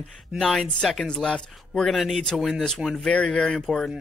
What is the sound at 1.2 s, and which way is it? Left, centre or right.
Speech, left.